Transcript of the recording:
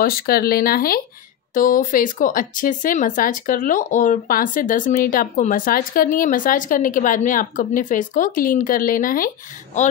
Wash कर लेना है। तो फेस को अच्छे से मसाज कर लो और 5 से 10 मिनट आपको मसाज करनी है। मसाज करने के बाद में आपको अपने फेस को क्लीन कर लेना है। और।